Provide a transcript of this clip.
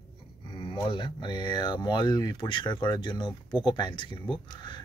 মল না মানে মল পরিষ্কার করার জন্য পোকো প্যান্টস কিনবো।